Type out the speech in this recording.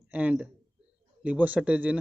and levocetirizine.